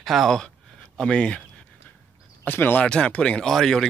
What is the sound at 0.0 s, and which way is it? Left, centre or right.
Speech, centre.